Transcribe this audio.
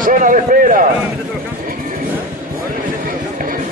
Zona de espera.